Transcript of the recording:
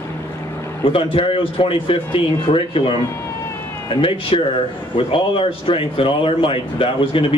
with Ontario's 2015 curriculum and make sure with all our strength and all our might that that was going to be